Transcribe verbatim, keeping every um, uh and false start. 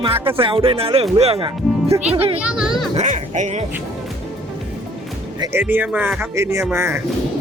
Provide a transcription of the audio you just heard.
มาก็แซวด้วยนะเรื่องเรื่องอ่ะ นี่คนเดียวมา อ่ะไอ้ฮะ เอเนียมาครับเอเนียมา